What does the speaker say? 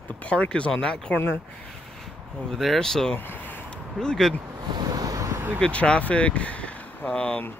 The park is on that corner over there, so really good traffic.